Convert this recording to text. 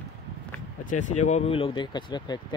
अच्छा, ऐसी जगहों पे भी लोग देख कचरा फेंकते हैं।